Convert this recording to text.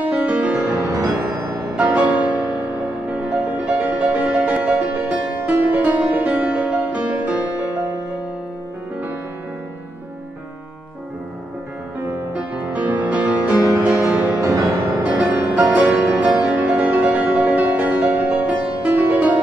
(no speech)